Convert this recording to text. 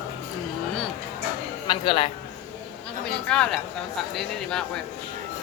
มันคืออะไร มันคือ vinegar แหละแต่มันตัดได้ดีมากเว้ย